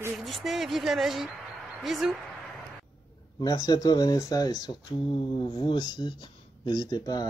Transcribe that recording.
Vive Disney et vive la magie. Bisous. Merci à toi Vanessa et surtout vous aussi. N'hésitez pas.